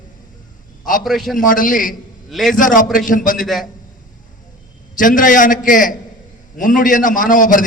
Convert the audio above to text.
Operation ಮಾಡಲ್ಲಿ laser operation ಬಂದಿದೆ. ಚಂದ್ರಯಾನಕ್ಕೆ ಮುನ್ನುಡಿಯನ್ನ ಮಾನವ ಬರೆದಿದೆ.